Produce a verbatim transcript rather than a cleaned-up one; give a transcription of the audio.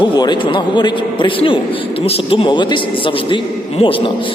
Говорить, вона говорить брехню, тому що домовитись завжди можна.